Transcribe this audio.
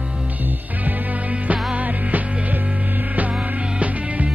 And I'm tired and the days seem long and